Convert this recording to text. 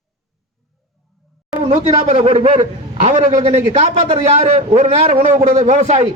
140 கோடி பேர். அவர்களுக்கு இன்னைக்கு காப்பாத்துறது யாரு? ஒரு நேரம் உணவு கொடுக்குறது விவசாயி.